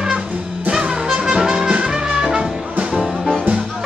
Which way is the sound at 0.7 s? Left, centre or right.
Right.